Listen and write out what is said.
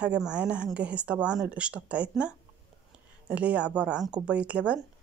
حاجة معانا هنجهز طبعا القشطة بتاعتنا اللي هي عبارة عن كوباية لبن.